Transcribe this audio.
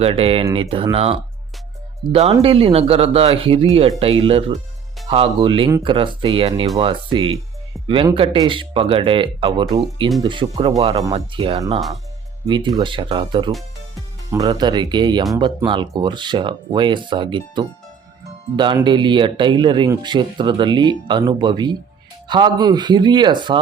ಪಗಡೆ ನಿಧನ. ದಾಂಡೇಲಿ ನಗರದ ಹಿರಿಯ ಟೈಲರ್ ಹಾಗೂ ಲಿಂಕ್ ರಸ್ತೆಯ ನಿವಾಸಿ ವೆಂಕಟೇಶ್ ಪಗಡೆ ಅವರು ಇಂದು ಶುಕ್ರವಾರ ಮಧ್ಯಾಹ್ನ ವಿಧಿವಶರಾದರು. ಮೃತರಿಗೆ 84 ವರ್ಷ ವಯಸ್ಸಾಗಿತ್ತು. ದಾಂಡೇಲಿಯ ಟೈಲರಿಂಗ್ ಕ್ಷೇತ್ರದಲ್ಲಿ ಅನುಭವಿ ಹಾಗೂ ಹಿರಿಯ.